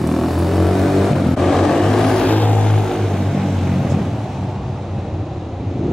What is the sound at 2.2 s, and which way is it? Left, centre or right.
Vehicle, left.